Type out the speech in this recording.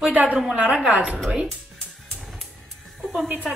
Voi da drumul la aragazului cu pompița.